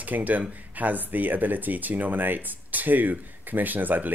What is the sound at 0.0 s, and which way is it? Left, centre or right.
Speech, right.